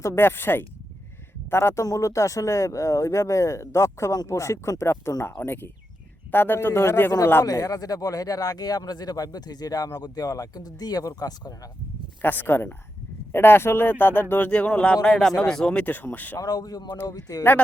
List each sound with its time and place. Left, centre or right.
0.1 s a man's voice: left
7.4 s speech: left
12.2 s a man's voice: left
16.4 s speech: left